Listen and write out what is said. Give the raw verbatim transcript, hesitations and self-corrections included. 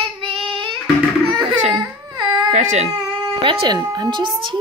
Gretchen, Gretchen, Gretchen, I'm just teasing.